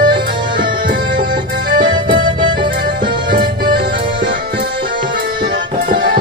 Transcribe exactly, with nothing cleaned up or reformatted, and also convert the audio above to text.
(no speech)